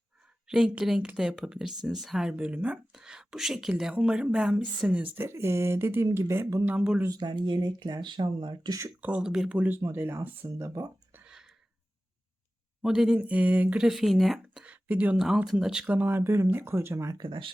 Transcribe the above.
Renkli renkli de yapabilirsiniz her bölümü. Bu şekilde umarım beğenmişsinizdir. Dediğim gibi bundan bluzlar, yelekler, şallar, düşük kollu bir bluz modeli aslında bu. Modelin grafiğini videonun altında açıklamalar bölümüne koyacağım arkadaşlar.